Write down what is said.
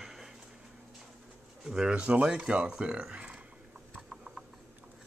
There's the lake out there.